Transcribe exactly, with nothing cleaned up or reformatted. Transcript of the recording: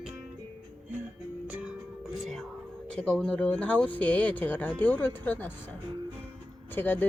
자, 보세요. 제가 오늘은 하우스에 제가 라디오를 틀어놨어요. 제가 늘